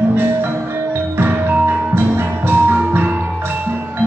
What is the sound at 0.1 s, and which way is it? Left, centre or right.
Music, right.